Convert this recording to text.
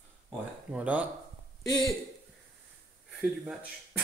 Ouais. Voilà. Et fait du match.